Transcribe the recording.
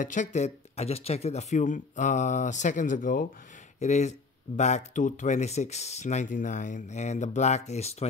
I checked it. I just checked it a few seconds ago. It is back to $26.99, and the black is